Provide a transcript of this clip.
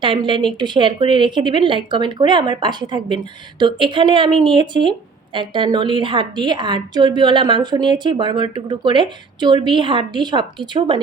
টাইমলাইনে একটু শেয়ার করে রেখে দিবেন, লাইক কমেন্ট করে আমার পাশে থাকবেন। তো এখানে আমি নিয়েছি একটা নলির হাড্ডি আর চর্বিওয়ালা মাংস নিয়েছি বড় বড় টুকরো করে, চর্বি হাড্ডি সব কিছু মানে।